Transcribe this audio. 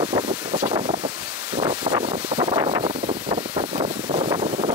(no speech)